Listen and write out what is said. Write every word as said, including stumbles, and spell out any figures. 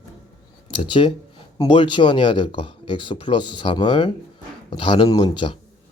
됐지? 뭘 치환해야 될까? x 플러스 삼을 다른 문자.